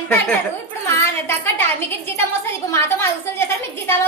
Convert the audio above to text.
అంటారు. ఇప్పుడు మా దగ్గర మీకు జీతం వస్తుంది, ఇప్పుడు మాతో మా వసూలు చేస్తారు, మీకు జీతాలు.